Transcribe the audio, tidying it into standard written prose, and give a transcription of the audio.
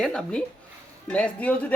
আপনি ম্যাচ দিয়েও যদি।